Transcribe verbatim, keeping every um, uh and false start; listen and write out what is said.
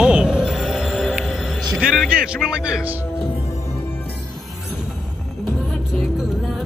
Oh. She did it again. She went like this.